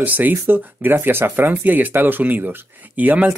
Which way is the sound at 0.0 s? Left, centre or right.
Right.